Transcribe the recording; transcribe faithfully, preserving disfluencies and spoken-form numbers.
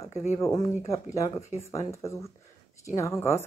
Gewebe um die Kapillargefäßwand versucht, sich die Nahrung aus.